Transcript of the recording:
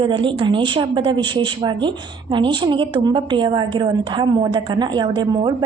ಗಣೇಶ ಹಬ್ಬದ ವಿಶೇಷವಾಗಿ ಗಣೇಶನಿಗೆ ತುಂಬ ಪ್ರಿಯವಾಗಿರುವಂತಹ ಮೋದಕನ ಯಾವುದೇ ಮೋಲ್ಡ್.